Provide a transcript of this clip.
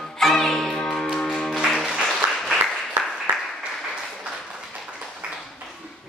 Эй!